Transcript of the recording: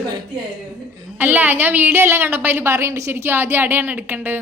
അല്ല, ഞാൻ വീഡിയോ എല്ലാം കണ്ടപ്പോ അതിൽ പറയുന്നുണ്ട് ശരിക്കും ആദ്യം അടയാണ് എടുക്കേണ്ടത്.